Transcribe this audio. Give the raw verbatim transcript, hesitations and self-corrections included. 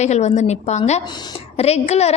வந்து நிற்பாங்க. ரெகுலராக.